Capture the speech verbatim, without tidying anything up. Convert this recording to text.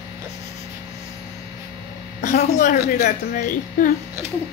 I don't let her do that to me.